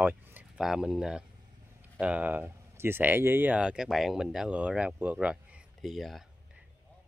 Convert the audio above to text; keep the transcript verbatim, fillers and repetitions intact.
Và mình uh, chia sẻ với uh, các bạn, mình đã lựa ra vượt rồi thì uh,